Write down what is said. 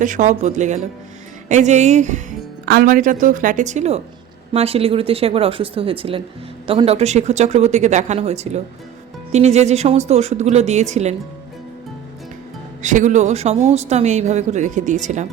সব বদলে গেল। এই যে এই আলমারিটা তো ফ্ল্যাটে ছিল, মা শিলিগুড়িতে এসে একবার অসুস্থ হয়েছিলেন, তখন ডক্টর শেখর চক্রবর্তীকে দেখানো হয়েছিল। তিনি যে যে সমস্ত ওষুধগুলো দিয়েছিলেন সেগুলো সমস্ত আমি এইভাবে করে রেখে দিয়েছিলাম।